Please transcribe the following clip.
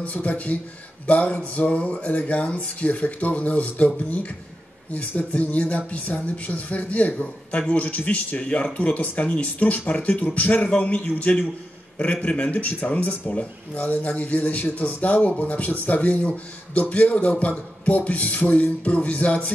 Taki bardzo elegancki, efektowny ozdobnik, niestety nie napisany przez Verdiego. Tak było rzeczywiście i Arturo Toscanini, stróż partytur, przerwał mi i udzielił reprymendy przy całym zespole. No ale na niewiele się to zdało, bo na przedstawieniu dopiero dał pan popis swojej improwizacji.